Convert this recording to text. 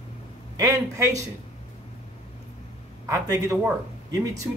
and patient, I think it'll work. Give me 2